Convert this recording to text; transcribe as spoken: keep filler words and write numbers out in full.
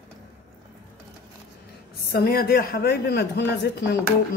الصينية دي يا حبايبي مدهونه زيت من جوه.